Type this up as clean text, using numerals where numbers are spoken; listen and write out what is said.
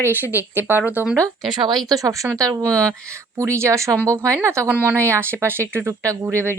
এসে দেখতে পারো তোমরা। সবাই তো সবসময় তো আর পুরী যাওয়া সম্ভব হয় না, তখন মনে হয় আশেপাশে একটু টুকটাক ঘুরে বেড়িয়ে।